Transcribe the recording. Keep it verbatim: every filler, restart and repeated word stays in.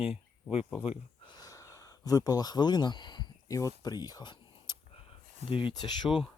Випав, випала хвилина, і от приїхав. Дивіться, що.